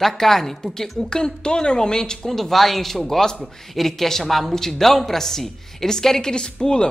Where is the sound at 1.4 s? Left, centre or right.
Left.